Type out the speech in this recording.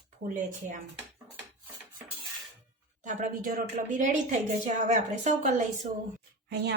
ફૂલે છે આમ. તો આપણો બીજો રોટલો બી રેડી થઈ ગયો છે. હવે આપણે સર્વ કરી લઈશું. અહીંયા.